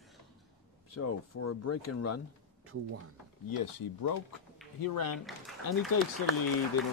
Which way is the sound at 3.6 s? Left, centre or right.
Left.